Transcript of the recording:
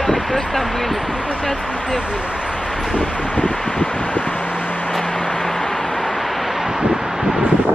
Мы тоже там были. Мы, получается, везде были.